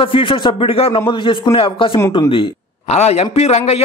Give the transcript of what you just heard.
Officio సభ్యుడిగా నమోదు చేసుకునే అవకాశం ఉంటుంది. అలా ఎంపీ రంగయ్య.